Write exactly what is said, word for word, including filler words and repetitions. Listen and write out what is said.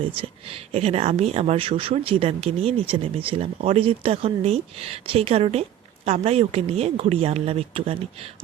হয়েছে। এখানে আমি, আমার শ্বশুর জিদানকে নিয়ে নিচে নেমেছিলাম। অরিজিৎ তো এখন নেই, সেই কারণে আমরাই ওকে নিয়ে ঘুরিয়ে আনলাম একটুখানি।